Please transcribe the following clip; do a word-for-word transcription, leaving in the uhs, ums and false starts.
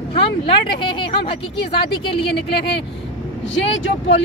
हम लड़ रहे हैं, हम हकीकी आज़ादी के लिए निकले हैं। ये जो।